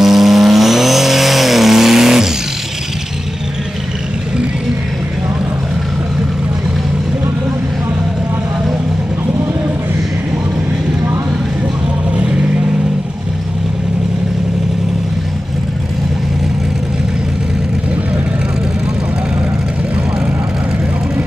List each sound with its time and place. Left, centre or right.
0.0 s vehicle: centre
12.1 s vehicle: right